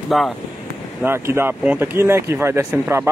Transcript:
Aqui da ponta aqui, né? Que vai descendo para baixo.